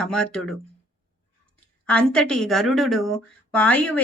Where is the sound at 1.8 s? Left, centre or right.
Centre.